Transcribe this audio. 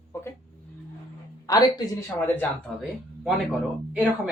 ওকে, আরেকটি জিনিস আমাদের জানতে হবে, মনে করো এরকম।